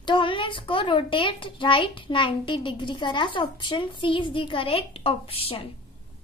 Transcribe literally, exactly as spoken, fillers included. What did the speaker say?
तो हमने इसको rotate right ninety degree करा। So option C is the correct option.